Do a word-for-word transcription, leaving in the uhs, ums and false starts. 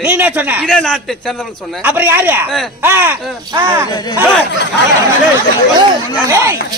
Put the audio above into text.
நீ என்ன சொன்ன? இதே நாட்டை சேர்ந்தவன் சொன்னேன். அப்புறம் யாரு? ஆ, ஆ, ஆ. ஏய்.